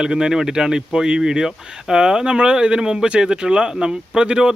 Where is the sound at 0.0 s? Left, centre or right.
Centre.